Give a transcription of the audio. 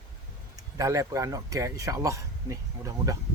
Dale peranoke, insya-Allah ni mudoh-mudoh.